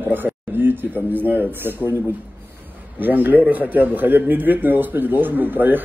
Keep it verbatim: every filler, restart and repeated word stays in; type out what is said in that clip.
Проходите, там, не знаю, какой-нибудь жонглеры хотя бы, хотя бы медведь на велосипеде должен был проехать.